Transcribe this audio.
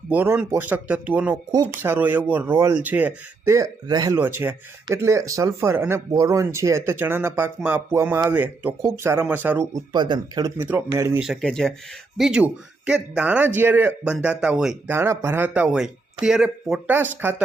Boron પોષક તત્વોનો ખૂબ સારો એવો રોલ છે તે રહેલો છે. એટલે સલ્ફર અને બોરોન છે તે ચણાના પાકમાં આપવામાં આવે તો ખૂબ સારામાં સારું ઉત્પાદન ખેડૂત મિત્રો મેળવી શકે છે. બીજું કે દાણા જ્યારે બંધાતા હોય, દાણા ભરાતા હોય ત્યારે પોટાશ ખાતર.